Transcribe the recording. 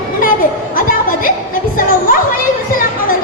உணவு. அதாவது நபி ஸல்லல்லாஹு அலைஹி வஸல்லம் அவர்கள்.